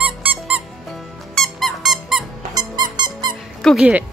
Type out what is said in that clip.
Go get it.